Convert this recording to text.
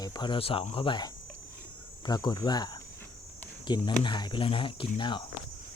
พอเราสองเข้าไป ปรากฏว่า กลิ่นนั้นหายไปแล้วนะฮะกลิ่นเน่า